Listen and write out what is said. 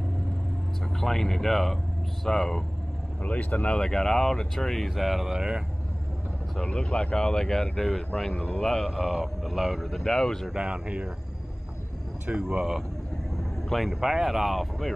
To clean it up. So at least I know they got all the trees out of there. So it looks like all they got to do is bring the loader, the dozer down here to clean the pad off. It'll be